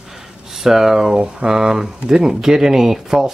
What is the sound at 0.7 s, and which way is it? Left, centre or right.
Speech, centre.